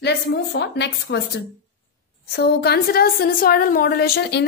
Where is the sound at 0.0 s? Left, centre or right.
Left.